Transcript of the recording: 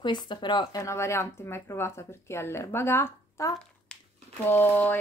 Questa però è una variante mai provata perché è all'erba gatta. Poi